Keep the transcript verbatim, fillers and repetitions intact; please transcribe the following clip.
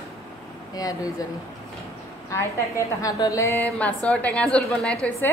এয়া দুইজনী। আইতাকে তাহাঁতলে মাছৰ টেঙা জোল বনাই থৈছে।